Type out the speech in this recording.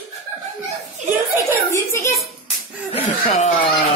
28, 28.